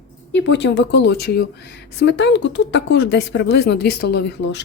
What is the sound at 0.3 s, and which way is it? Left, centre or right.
A woman's voice, left.